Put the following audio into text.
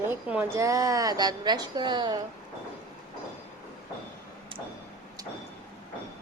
অনেক মজা, দাঁত ব্রাশ করা।